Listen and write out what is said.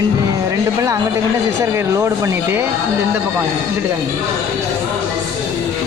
ரெண்டு பல்ல அங்கிட்டு இங்கிட்டு சிசர் கயிறு லோடு பண்ணிவிட்டு இந்த பக்கம் இங்கிட்டு காமிங்க.